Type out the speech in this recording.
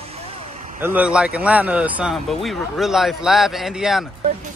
It look like Atlanta or something, but we real life live in Indiana.